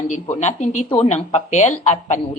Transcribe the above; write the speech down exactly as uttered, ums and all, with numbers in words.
Din po natin dito ng papel at panulat.